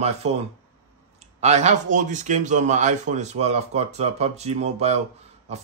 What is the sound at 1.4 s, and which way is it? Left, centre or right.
A man's voice, centre.